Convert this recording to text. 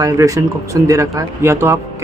vibration का option दे रखा है, या तो आप